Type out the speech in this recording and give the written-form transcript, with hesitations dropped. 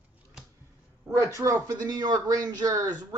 Retro for the New York Rangers,